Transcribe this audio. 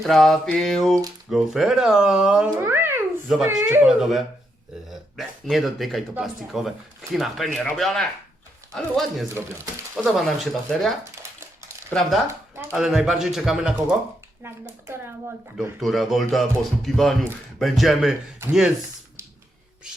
Trafił gofera. Zobacz, czekoladowe. Nie dotykaj, to plastikowe. W Chinach pewnie robione. Ale ładnie zrobione. Podoba nam się ta seria. Prawda? Ale najbardziej czekamy na kogo? Na doktora Volta. Doktora Volta w poszukiwaniu. Będziemy nie.